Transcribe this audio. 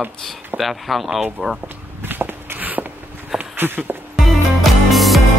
That hungover.